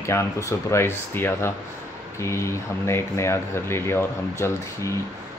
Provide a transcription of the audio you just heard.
क्यान को सरप्राइज़ दिया था कि हमने एक नया घर ले लिया और हम जल्द ही।